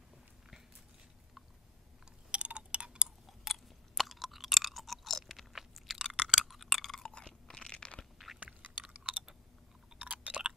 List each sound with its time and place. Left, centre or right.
2.3 s tick-tock: right
3.3 s chewing: centre
5.3 s biting: centre
5.9 s chewing: centre
6.2 s a sound: centre
7.0 s chewing: left
7.7 s crunch: left
8.8 s chewing: right